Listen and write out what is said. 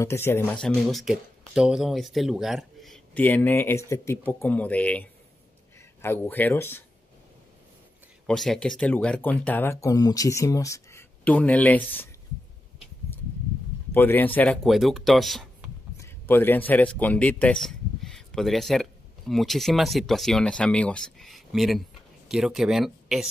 Nótese además, amigos, que todo este lugar tiene este tipo como de agujeros. O sea que este lugar contaba con muchísimos túneles. Podrían ser acueductos, podrían ser escondites, podría ser muchísimas situaciones, amigos. Miren, quiero que vean.